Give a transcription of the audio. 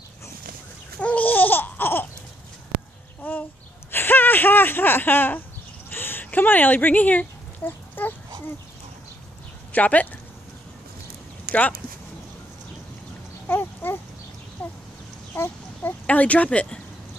Ha ha ha ha. Come on, Allie, bring it here. Drop it. Drop. Allie, drop it.